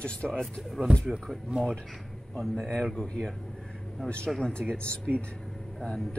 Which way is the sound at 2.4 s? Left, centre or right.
Centre.